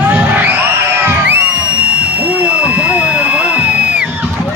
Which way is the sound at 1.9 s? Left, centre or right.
Centre.